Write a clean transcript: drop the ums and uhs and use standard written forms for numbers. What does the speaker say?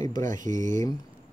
Ibrahim.